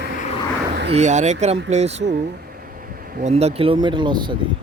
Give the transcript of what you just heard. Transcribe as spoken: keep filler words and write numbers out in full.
ఈ అరెకరం ప్లేసు వంద కిలోమీటర్లు వస్తుంది.